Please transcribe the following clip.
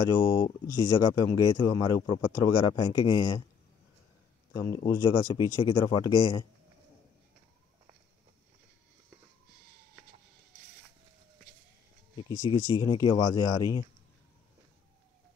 जो जिस जगह पे हम गए थे हमारे ऊपर पत्थर वगैरह फेंके गए हैं, तो हम उस जगह से पीछे की तरफ हट गए हैं। ये किसी के चीखने की आवाज़ें आ रही हैं।